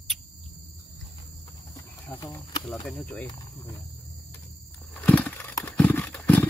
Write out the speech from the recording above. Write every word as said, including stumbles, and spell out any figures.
Langsung deloken nyucuke ya.